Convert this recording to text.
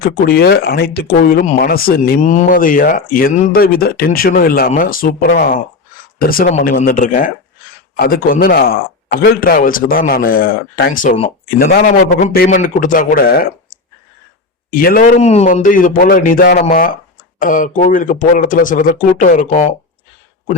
இருக்கக்கூடிய அனைத்து கோவிலும் மனசு நிம்மதியாக எந்த வித டென்ஷனும் இல்லாமல் சூப்பராக நான் தரிசனம் பண்ணி வந்துட்டு இருக்கேன். அதுக்கு வந்து நான் அகல் டிராவல்ஸ்க்கு தான் நான் thanks சொல்லணும். என்னதான் நம்ம ஒரு பக்கம் பேமெண்ட் கொடுத்தா கூட எல்லோரும் வந்து இது போல் நிதானமாக கோவிலுக்கு போகிற இடத்துல சில இடத்துல கூட்டம் இருக்கும். கொஞ்சம்.